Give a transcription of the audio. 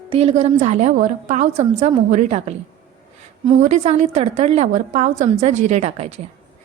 तेल गरम झाल्यावर पाव चमचा मोहरी टाकली. मोहरी चांगली तडतडल्यावर पाव चमचा जिरे टाकायचे.